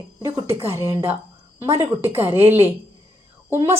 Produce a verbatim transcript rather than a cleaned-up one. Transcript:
എന്റെ കുട്ടി കരയണ്ട, ഉമ്മാന്റെ കുട്ടി കരയല്ലേ. ഉമ്മ.